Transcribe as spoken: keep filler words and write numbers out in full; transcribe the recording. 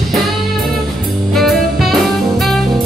(no speech)